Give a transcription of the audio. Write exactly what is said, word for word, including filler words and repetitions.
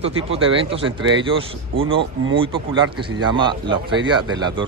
Tipos de eventos, entre ellos uno muy popular que se llama la Feria de las Dos.